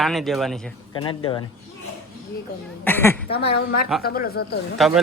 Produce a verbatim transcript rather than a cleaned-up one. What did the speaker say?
આની દેવાની છે કે નથી દેવાની? તમારે હવે મારે તો તબલો જોતો. તબેલો.